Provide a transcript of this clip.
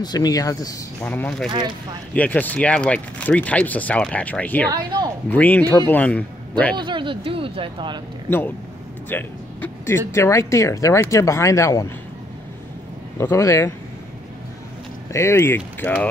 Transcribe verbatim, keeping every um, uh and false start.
I mean, you have this bottom ones right here. Alright, fine. Yeah, because you have like three types of Sour Patch right here. Well, I know. These- Green, purple, and red. Those are the dudes I thought up there. No, they're, they're right there. They're right there behind that one. Look over there. There you go.